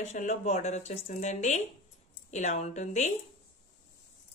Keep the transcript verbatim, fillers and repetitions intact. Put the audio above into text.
లో బార్డర్ వచ్చేస్తుందండి, ఇలా ఉంటుంది.